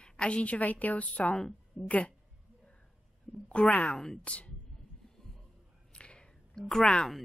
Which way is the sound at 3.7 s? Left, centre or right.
Left.